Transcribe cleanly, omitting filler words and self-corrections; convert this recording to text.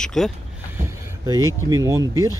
2011.